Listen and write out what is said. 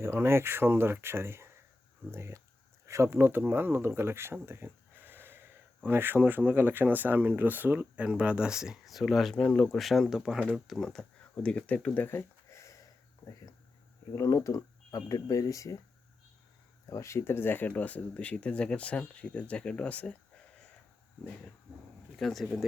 অনেক সুন্দর একটা শাড়ি দেখেন, সব নতুন মাল, নতুন কালেকশন। দেখেন অনেক সুন্দর সুন্দর কালেকশন আছে। আমিন রসুল অ্যান্ড ব্রাদার্সে চলে আসবেন, লোকেশন তো পাহাড়ের উত্তর মাথা। ওদিকে একটু দেখাই। দেখেন এগুলো নতুন আপডেট বেরিয়েছে। আবার শীতের জ্যাকেটও আছে, যদি শীতের জ্যাকেট চান শীতের জ্যাকেটও আছে। দেখেন এখান থেকে।